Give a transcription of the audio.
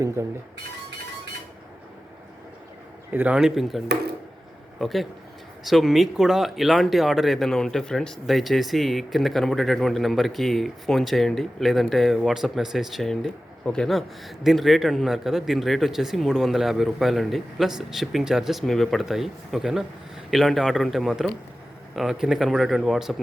Pink అండి. ఇది రాణి pink అండి. ఓకే, సో మీకు కూడా ఇలాంటి ఆర్డర్ ఏదైనా ఉంటే ఫ్రెండ్స్, దయచేసి కింద కనబడేటటువంటి నెంబర్కి ఫోన్ చేయండి, లేదంటే వాట్సాప్ మెసేజ్ చేయండి. ఓకేనా? దీని రేట్ అంటున్నారు కదా, దీని రేట్ వచ్చేసి 350 రూపాయలండి, plus shipping charges మీవే పడతాయి. ఓకేనా? ఇలాంటి ఆర్డర్ ఉంటే మాత్రం కింద కనబడేటువంటి వాట్సాప్.